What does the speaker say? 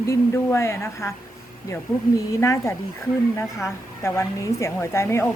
ดิ้นด้วยนะคะ เดี๋ยวพรุ่งนี้น่าจะดีขึ้นนะคะ แต่วันนี้เสียงหัวใจไม่โอ